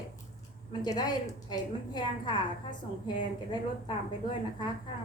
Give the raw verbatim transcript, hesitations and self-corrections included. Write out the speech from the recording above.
มันจะได้ไอ้มันแพงค่ะ ค่าส่งแพงจะได้ลดตามไปด้วยนะคะค่า